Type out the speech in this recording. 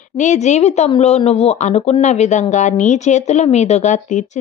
నీ జీవితంలో నువ్వు అనుకున్న విధంగా నీ చేతుల మీదుగా తీర్చి.